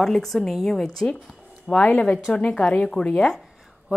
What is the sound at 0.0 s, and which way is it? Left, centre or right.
A woman's voice, centre.